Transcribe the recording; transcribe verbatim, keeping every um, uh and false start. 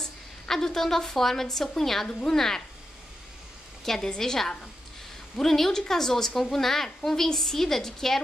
Adotando a forma de seu cunhado Gunnar, que a desejava. Brunilde casou-se com Gunnar, convencida de que era